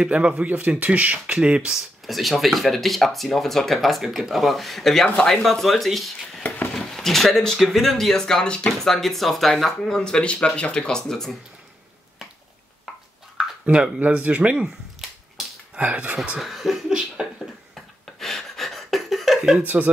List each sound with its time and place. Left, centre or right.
0.0 s speech: centre
2.0 s speech: centre
13.4 s speech: centre
15.7 s speech: right
16.3 s a sound: centre
18.2 s breathing: centre
19.6 s speech: right